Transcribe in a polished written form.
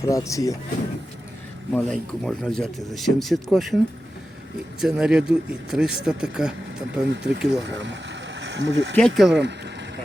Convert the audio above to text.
Фракцію маленьку можна взяти за 70 кошин. І це на ряду і 300 така, там певно 3 кілограми. Може 5 кілограм?